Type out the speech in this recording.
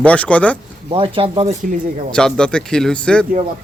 বয়স কয় দাঁত? বয়স 4 দাঁতে খিলি যে কেবল। 4 দাঁতে খিল হইছে। দ্বিতীয়।